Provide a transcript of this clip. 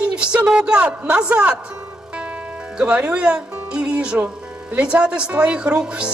Все наугад, назад! Говорю я и вижу, летят из твоих рук все.